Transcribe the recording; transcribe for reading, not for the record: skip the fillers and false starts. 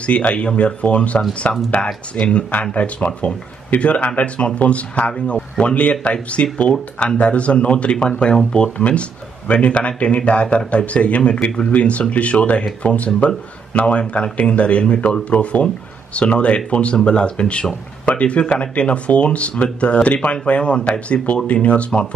IEM earphones and some DACs in Android smartphone. If your Android smartphones having only a Type-C port and there is a no 3.5mm port, means when you connect any DAC or Type-C IEM, it will be instantly show the headphone symbol. Now I am connecting the Realme 12 Pro phone. So now the headphone symbol has been shown. But if you connect in a phones with the 3.5mm on Type-C port in your smartphone,